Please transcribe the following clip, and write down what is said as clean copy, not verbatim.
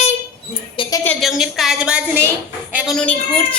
দেখেছো জঙ্গির কাজ বাজ নেই, এখন উনি ঘুরছে।